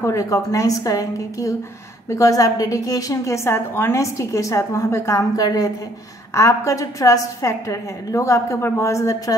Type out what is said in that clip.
Recognise करेंगे कि because आप डेडिकेशन के साथ, ऑनेस्टी के साथ वहाँ पे काम कर रहे थे। आपका जो ट्रस्ट फैक्टर है, लोग आपके ऊपर बहुत ज़्यादा ट्रस्ट।